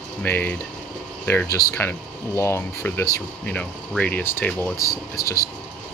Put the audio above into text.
made. They're just kind of long for this, you know, radius table. It's just